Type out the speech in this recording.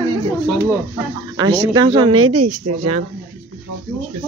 Salla. Açtıktan sonra neyi değiştireceksin?